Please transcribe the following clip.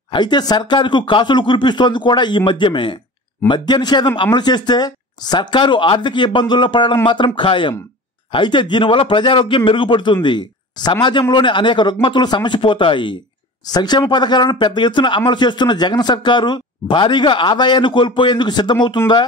అయితే సర్కారుకు కాసులు కురిపిస్తోంది కూడా ఈ మద్యమే. మద్య నిషేధం అమలు చేస్తే సర్కారు ఆర్థిక ఇబ్బందుల్లో పడడం మాత్రం ఖాయం. అయితే దీనివల్ల ప్రజారోగ్యం మెరుగుపడుతుంది, సమాజంలోని అనేక రుగ్మతలు సమసిపోతాయి. సంక్షేమ పథకాలను పెద్ద ఎత్తున అమలు చేస్తున్న జగన్ సర్కారు భారీగా ఆదాయాన్ని కోల్పోయేందుకు సిద్ధమవుతుందా?